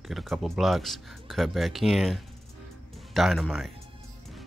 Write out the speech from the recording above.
Get a couple blocks, cut back in, dynamite.